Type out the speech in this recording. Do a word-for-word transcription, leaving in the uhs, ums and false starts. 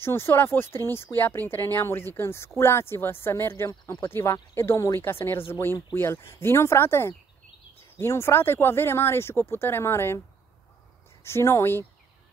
Și un sol a fost trimis cu ea printre neamuri, zicând: sculați-vă să mergem împotriva Edomului ca să ne războim cu el. Vine un frate, vine un frate cu avere mare și cu o putere mare. Și noi